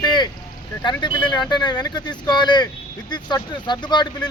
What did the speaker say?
Current బిల్లుని వెంటనే వెనక్కి తీసుకోవాలి. విద్యుత్ సర్దుబాటు బిల్లులు.